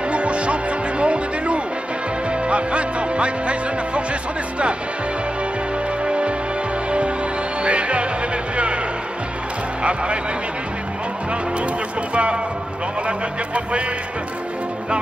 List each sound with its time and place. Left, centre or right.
0.1 s music: right
6.0 s music: right
7.6 s music: right
12.1 s speech: right